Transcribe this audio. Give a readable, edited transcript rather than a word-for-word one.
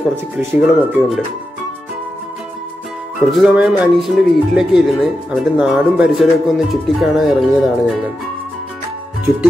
കുറച്ച് കൃഷികളുമൊക്കെ ഉണ്ട്. കുറച്ചു സമയം അനീഷിന്റെ വീട്ടിലൊക്കെ ഇരുന്ന് അവന്റെ നാടും പരിസരമൊക്കെ ഒന്ന് ചുറ്റിക്കാണാൻ ഇറങ്ങിയതാണ് ഞങ്ങൾ. ചുറ്റി.